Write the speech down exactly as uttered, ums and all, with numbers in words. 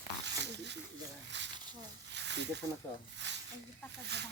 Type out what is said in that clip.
তুই দেখো না তো।